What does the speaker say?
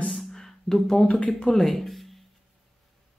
Do ponto que pulei.